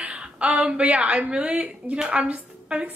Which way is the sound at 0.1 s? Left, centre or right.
Right.